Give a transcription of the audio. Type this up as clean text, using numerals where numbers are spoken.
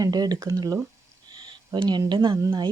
ഞണ്ടേ എടുക്കുന്നുള്ളൂ. അപ്പോൾ ഞണ്ട് നന്നായി.